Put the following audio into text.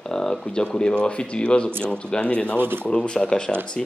Kujya kureba abafite ibibazo kugira ngo tuganire nabo, dukore ubushakashatsi.